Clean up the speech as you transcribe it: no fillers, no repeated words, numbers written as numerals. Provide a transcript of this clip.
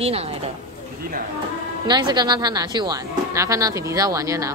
弟拿来的，弟弟拿。应该是刚刚他拿去玩，然后看到弟弟在玩就拿。